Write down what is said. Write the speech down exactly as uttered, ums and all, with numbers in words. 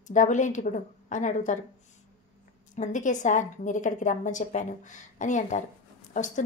డబ్బులేంటి ఇప్పుడు అని అడుగుతారు. అందుకే సార్ మీరు ఇక్కడికి రమ్మని చెప్పాను అని అంటారు. వస్తున్నా.